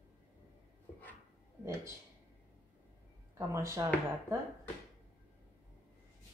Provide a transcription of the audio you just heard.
Deci, cam așa arată.